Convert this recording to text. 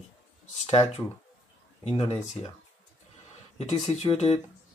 Statue, Indonesia. It is situated